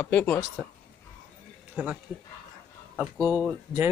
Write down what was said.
काफ़ी मस्त है, हालांकि आपको जैन।